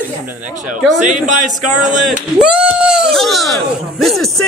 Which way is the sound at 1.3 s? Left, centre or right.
Right.